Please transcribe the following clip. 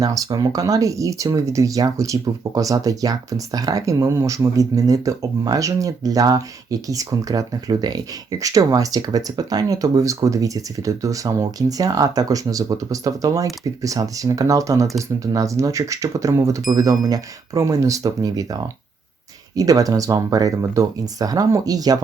На своєму каналі, і в цьому відео я хотів би показати, як в інстаграмі ми можемо відмінити обмеження для якихось конкретних людей. Якщо вас цікавить це питання, то обов'язково дивіться це відео до самого кінця, а також не забудьте поставити лайк, підписатися на канал та натиснути на дзвіночок, щоб отримувати повідомлення про мої наступні відео. І давайте ми з вами перейдемо до інстаграму, і я